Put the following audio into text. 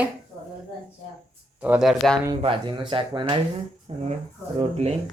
તો દરજાની ભાજીનું શાક બનાવ્યું છે અને રોટલી.